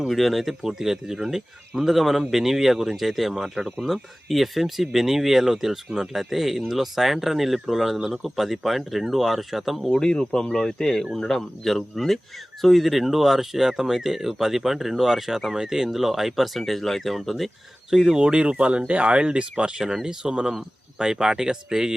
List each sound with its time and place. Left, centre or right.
0.1 s speech: centre
10.0 s speech: centre
17.9 s speech: centre
18.2 s speech: right
19.8 s speech: centre